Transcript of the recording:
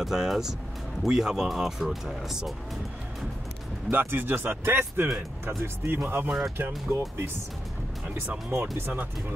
Tires, we have our off-road tires. So that is just a testament, because if Stephen Avmarack can go up this, and this a mud, this are not even